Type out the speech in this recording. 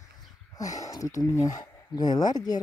Тут у меня гайлардия.